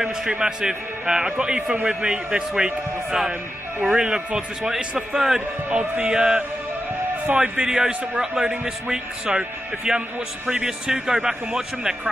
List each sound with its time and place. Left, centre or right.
0.3 s a man's voice: centre
5.7 s music: right
7.3 s a man's voice: centre